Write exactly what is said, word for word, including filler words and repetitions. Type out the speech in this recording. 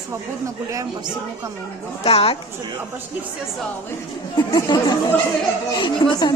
Свободно гуляем по всему Канунгу. Так. Обошли все залы, все возможные и невозможные.